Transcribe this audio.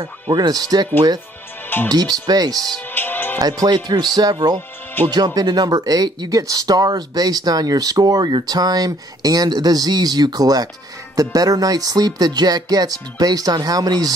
We're going to stick with Deep Space. I played through several. We'll jump into number 8. You get stars based on your score, your time, and the Z's you collect. The better night's sleep that Jack gets based on how many